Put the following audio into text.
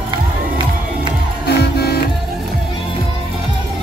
(no speech)